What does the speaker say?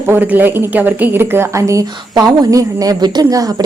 போறதுல இன்னைக்கு அவருக்கு இருக்கு. அண்ணி பாவம் அண்ணி, அண்ணே விட்டுருங்க. அப்படி.